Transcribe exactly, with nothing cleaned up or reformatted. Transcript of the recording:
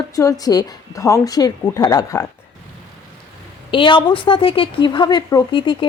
চলছে ধ্বংসের কুঠারাঘাত। এই অবস্থা থেকে কিভাবে প্রকৃতিকে